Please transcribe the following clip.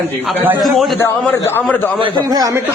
ভাই তুমি ওইটা দাও, আমারে দাও, আমারে দাও, আমারে দাও। ভাই, আমি একটু।